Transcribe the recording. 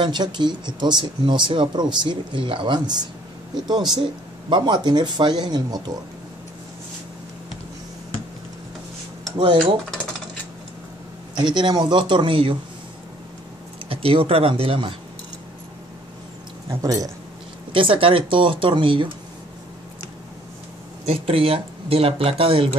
Engancha aquí, entonces no se va a producir el avance. Entonces vamos a tener fallas en el motor. Luego, aquí tenemos dos tornillos. Aquí hay otra arandela más. Vamos por allá. Hay que sacar estos dos tornillos estría de la placa del